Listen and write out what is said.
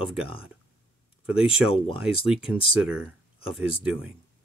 of God, for they shall wisely consider of his doing.